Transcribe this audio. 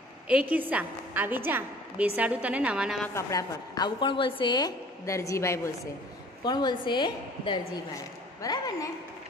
એ ખિસ્સા, આવી જા, બેસાડું તને નવા નવા કપડાં પર. આવું કોણ બોલશે? દરજીભાઈ બોલશે. કોણ બોલશે? દરજીભાઈ. બરાબર ને?